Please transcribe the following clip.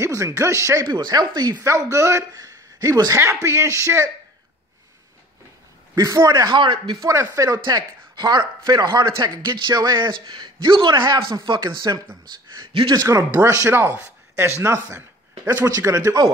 He was in good shape. He was healthy. He felt good. He was happy and shit. Before that fatal heart attack gets your ass, you're gonna have some fucking symptoms. You're just gonna brush it off as nothing. That's what you're gonna do. Oh,